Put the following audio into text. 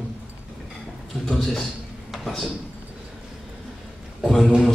Entonces pasa. Cuando uno